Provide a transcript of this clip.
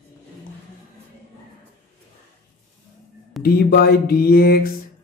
D by dx.